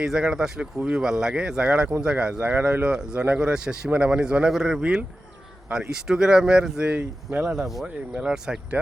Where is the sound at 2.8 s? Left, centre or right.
Centre.